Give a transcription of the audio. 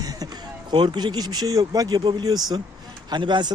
Korkacak hiçbir şey yok. Bak yapabiliyorsun. Hani ben sana